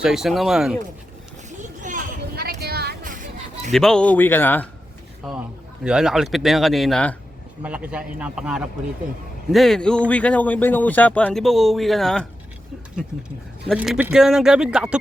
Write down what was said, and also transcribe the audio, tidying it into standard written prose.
Size na naman. Di ba uuwi ka na? Oo. Di ba nakaligpit na yan kanina? Malaki sa ina ang pangarap ko rito eh. Hindi, uuwi ka na. Huwag may iba yung usapan. Di ba uuwi ka na? Nagligpit ka na ng gamit,